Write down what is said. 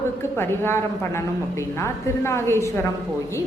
பரிகாரம் பண்ணணும் அப்படின்னா திருநாகேஸ்வரம் போய்